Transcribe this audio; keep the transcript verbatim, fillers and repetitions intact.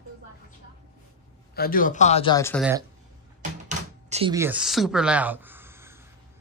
I do apologize for that. T V is super loud.